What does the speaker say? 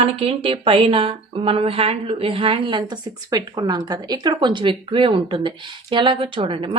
మనకేంటి పైన మనం హ్యాండ్ లెంత్ 6 పెట్టుకున్నాం కదా, ఇక్కడ కొంచెం ఎక్కువే ఉంటుంది. ఎలాగో చూడండి.